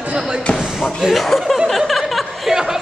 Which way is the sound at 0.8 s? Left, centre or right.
Centre.